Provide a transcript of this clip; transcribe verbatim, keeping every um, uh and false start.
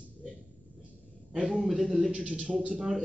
Everyone within the literature talks about it.